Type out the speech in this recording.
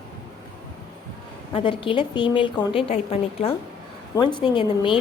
அதற்கீழே female கவுண்ட்டையும் type பண்ணிக்கலாம். Once நீங்கள் இந்த மேல்